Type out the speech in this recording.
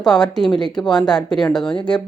Power ടീമിലേക്ക് പോകാൻ താല്പര്യമുണ്ടെന്ന് പറഞ്ഞു.